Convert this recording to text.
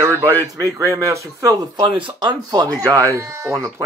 Everybody, it's me, Grandmaster Phil, the funnest, unfunny guy on the planet.